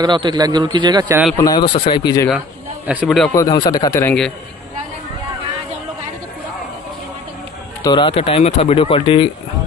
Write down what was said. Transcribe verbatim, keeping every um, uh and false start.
लग रहा हो तो एक लाइक जरूर कीजिएगा, चैनल पर नए हो तो सब्सक्राइब कीजिएगा। ऐसी वीडियो आपको हमेशा दिखाते रहेंगे। तो रात के टाइम में थोड़ा वीडियो क्वालिटी।